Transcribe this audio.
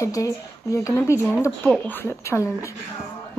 Today we are going to be doing the bottle flip challenge.